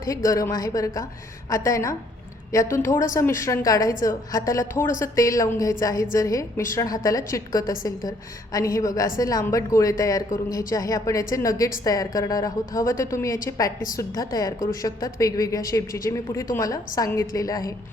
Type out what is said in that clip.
हे गरम आहे बरं का. आता आहे ना यातून थोडंसं मिश्रण काढायचं, हाताला थोडंसं तेल लावून घ्यायचं आहे जर हे मिश्रण हाताला चिटकत असेल तर. आणि हे बघा, असे लांबट गोळे तयार करून घ्यायचे आहे. आपण याचे नगेट्स तयार करणार आहोत. हवं तर तुम्ही याचे पॅटीससुद्धा तयार करू शकतात वेगवेगळ्या शेपचे, जे मी पुढे तुम्हाला सांगितलेलं आहे.